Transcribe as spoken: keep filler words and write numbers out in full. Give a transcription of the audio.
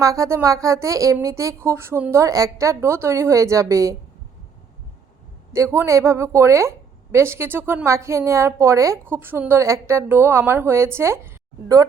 মাখাতে মাখাতে এমনিতেই খুব সুন্দর একটা ডো তৈরি হয়ে যাবে। দেখুন, এভাবে করে বেশ কিছুক্ষণ মাখিয়ে নেওয়ার পরে খুব সুন্দর একটা ডো আমার হয়েছে। ডো.